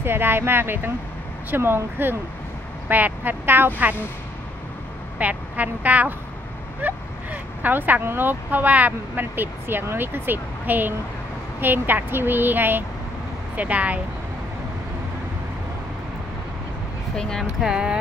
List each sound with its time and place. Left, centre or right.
0.0 s speech: right
5.2 s speech: centre
17.2 s speech: centre
17.6 s speech: centre